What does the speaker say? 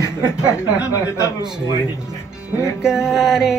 なので多分お会いできない。